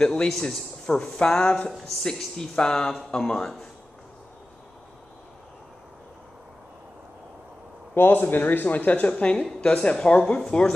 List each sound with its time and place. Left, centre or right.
0.0 s speech: centre
0.3 s speech: centre
1.7 s speech: centre
2.3 s speech: centre
7.9 s speech: left
9.1 s a woman's voice: left